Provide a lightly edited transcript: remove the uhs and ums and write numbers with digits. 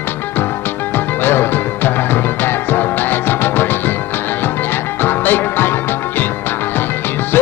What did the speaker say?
Well, you think that's a bad story. You think that my big thing you think you.